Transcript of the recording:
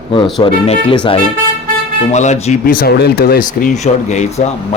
Sorry, necklace आहे. तुम्हाला जी piece आवडेल त्याचा स्क्रीनशॉट घ्यायचा.